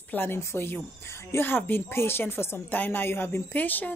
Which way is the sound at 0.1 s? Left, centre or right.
Left.